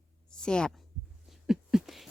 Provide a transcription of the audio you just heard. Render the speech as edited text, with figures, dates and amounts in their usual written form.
แซ่บ